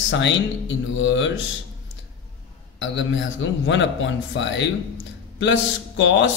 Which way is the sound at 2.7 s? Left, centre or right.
Left.